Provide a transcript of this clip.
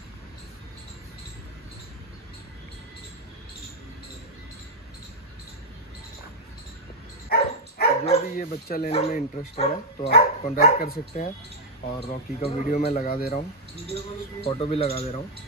जो भी ये बच्चा लेने में इंटरेस्टेड है तो आप कांटेक्ट कर सकते हैं। और रॉकी का वीडियो मैं लगा दे रहा हूँ, फ़ोटो भी लगा दे रहा हूँ।